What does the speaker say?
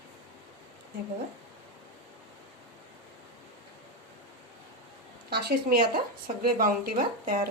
हे बघा, असेच मी आता सगळे बाउंटी बार तयार.